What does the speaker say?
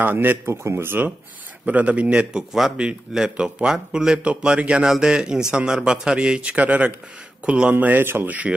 Netbook'umuzu. Burada bir netbook var, bir laptop var. Bu laptopları genelde insanlar bataryayı çıkararak kullanmaya çalışıyor.